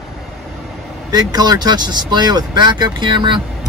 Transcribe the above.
Big color touch display with backup camera.